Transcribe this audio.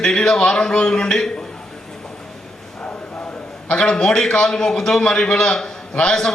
ఢిల్లీలో వారం రోజుల నుండి అక్కడ మోడీ కాలు మొక్కుతూ మరి ఇవాళ రాజ్యసభ.